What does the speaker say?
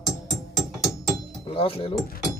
Glass ले लो।